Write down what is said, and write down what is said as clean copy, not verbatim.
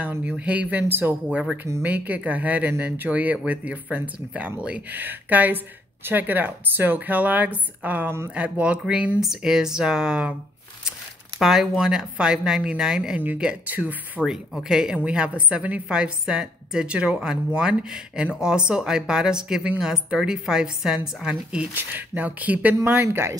New Haven. So whoever can make it, go ahead and enjoy it with your friends and family. Guys, check it out. So Kellogg's at Walgreens is buy one at $5.99 and you get two free, okay? And we have a 75-cent digital on one, and also Ibotta's giving us 35 cents on each. Now keep in mind, guys,